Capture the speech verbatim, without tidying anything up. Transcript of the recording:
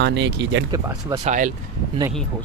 की, जिनके पास वसाइल नहीं हो।